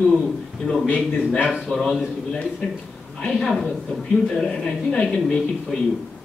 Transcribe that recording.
To make these maps for all these people. I said, I have a computer and I think I can make it for you.